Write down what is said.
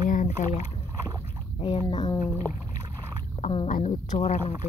Ayan, kaya ayan na ang ano itsura ng.